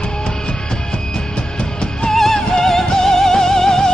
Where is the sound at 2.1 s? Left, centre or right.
Centre.